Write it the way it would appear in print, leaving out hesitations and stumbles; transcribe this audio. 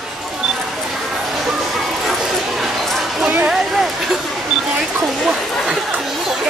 โอ้ยคุ้มว่ะ คุ้ม